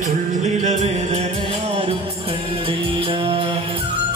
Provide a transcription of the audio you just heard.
ഉള്ളിലെ വേദനയാരും കണ്ടില്ല.